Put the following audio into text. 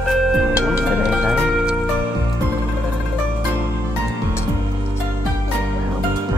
Đấy, mình em đấy.